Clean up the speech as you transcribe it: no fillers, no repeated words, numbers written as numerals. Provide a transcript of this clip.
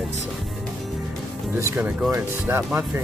Something. I'm just going to go ahead and snap my fingers.